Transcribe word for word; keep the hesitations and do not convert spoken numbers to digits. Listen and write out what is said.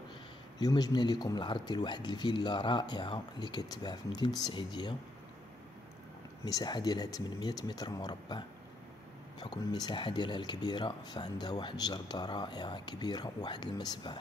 اليوم جبنا لكم العرض ديال واحد الفيلا رائعة اللي كتباع في مدينة السعيديه، المساحة ديالها ثمنمية متر مربع. بحكم المساحة ديالها الكبيرة فعندها واحد الجردة رائعة كبيرة وواحد المسبح.